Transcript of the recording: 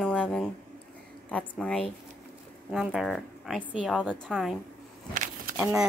11. That's my number I see all the time. And then